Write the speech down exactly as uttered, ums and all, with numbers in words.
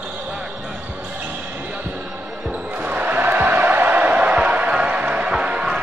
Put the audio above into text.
Tak, tak. Ja mówię do niego.